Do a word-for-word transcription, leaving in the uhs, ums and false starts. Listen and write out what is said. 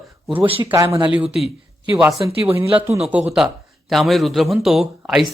उर्वशी काय म्हणाली होती की वासंती वहिनीला तू नको होता. त्यामुळे रुद्र म्हणतो, आई.